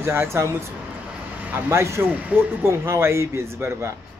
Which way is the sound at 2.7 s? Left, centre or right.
Right.